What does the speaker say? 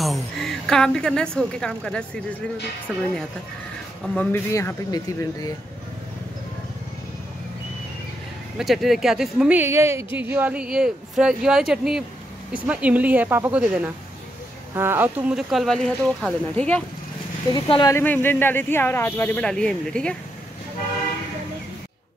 काम भी करना है, सो के काम करना है, सीरियसली मुझे समझ नहीं आता। और मम्मी भी यहाँ पे मेथी बिन रही है। मैं चटनी लेके आती हूँ। मम्मी ये वाली चटनी, इसमें इमली है, पापा को दे देना। हाँ, और तुम मुझे कल वाली है तो वो खा लेना, ठीक है? क्योंकि कल वाली में इमली नहीं डाली थी और आज वाली में डाली है इमली, ठीक है?